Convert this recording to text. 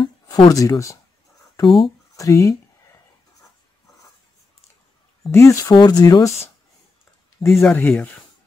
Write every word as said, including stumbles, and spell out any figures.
Four zeros, two, three, these four zeros, these are here.